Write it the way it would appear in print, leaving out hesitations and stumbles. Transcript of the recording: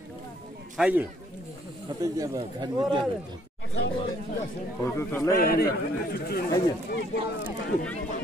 Haye. Photo to le. Haye.